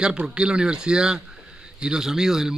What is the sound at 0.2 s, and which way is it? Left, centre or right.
Speech, centre.